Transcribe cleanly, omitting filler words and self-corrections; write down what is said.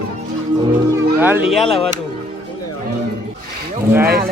હા, લઈ આલ હવે તું. Guys.